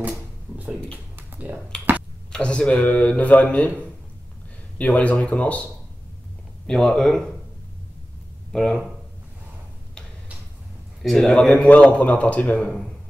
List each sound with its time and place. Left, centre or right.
0.9 s a sound: right
2.3 s a man's voice: centre
4.7 s a man's voice: centre
6.7 s speech: centre
8.5 s speech: centre
11.0 s a man's voice: centre